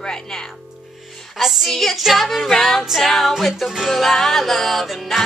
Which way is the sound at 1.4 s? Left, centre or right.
Centre.